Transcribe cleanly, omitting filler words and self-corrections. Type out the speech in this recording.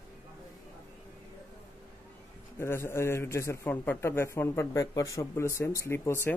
এটা ড্রেসের ফ্রন্ট পার্টটা, front part back part সবগুলো সেম, স্লিপও সেম।